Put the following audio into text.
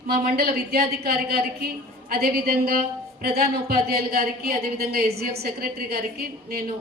మా మండల విద్యాధికారి గారికి, అదేవిధంగా ప్రధాన ఉపాధ్యాయులు గారికి, అదేవిధంగా ఎస్జిఎఫ్ సెక్రటరీ గారికి నేను.